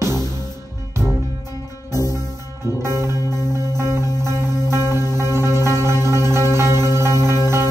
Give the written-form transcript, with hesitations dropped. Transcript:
(no speech)